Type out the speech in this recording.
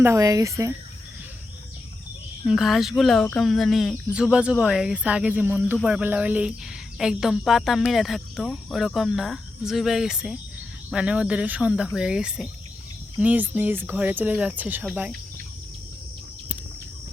হয়ে গেছে। ঘাসগুলাও কেমন জানি জুবা জুবা হয়ে গেছে। আগে যেমন দুপুরবেলা হইলেই একদম পাতা মেলে থাকতো, ওরকম না, জুইবা গেছে। মানে ওদের সন্ধ্যা হয়ে গেছে, নিজ নিজ ঘরে চলে যাচ্ছে সবাই।